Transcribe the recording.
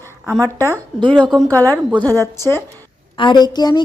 আমারটা দুই রকম কালার বোঝা যাচ্ছে। আর একে আমি